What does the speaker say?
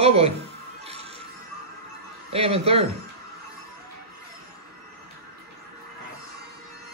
Oh boy. Hey, I'm in third.